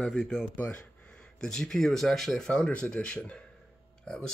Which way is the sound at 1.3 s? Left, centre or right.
Centre.